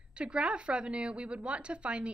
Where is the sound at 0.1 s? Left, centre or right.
Right.